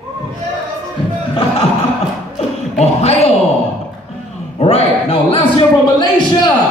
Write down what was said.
Ohio. All right, now last year from Malaysia.